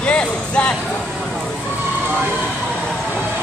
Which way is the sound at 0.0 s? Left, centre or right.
Centre.